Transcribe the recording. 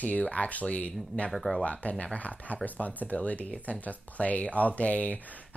To actually never grow up and never have to have responsibilities and just play all day.